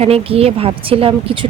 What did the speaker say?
এখানে গিয়ে ভাবছিলাম কিছু।